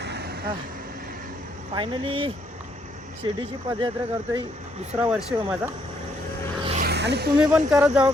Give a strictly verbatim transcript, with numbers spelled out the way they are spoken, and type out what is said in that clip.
Finally शिर्डीची पदयात्रा करतोय, दुसरा वर्ष आहे माझा आणि तुम्ही पण करत जाओ.